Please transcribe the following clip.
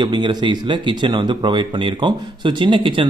அப்படிங்கிற சைஸில் கிச்சன் வந்து ப்ரொவைட் பண்ணியிருக்கோம். ஸோ சின்ன கிச்சன்.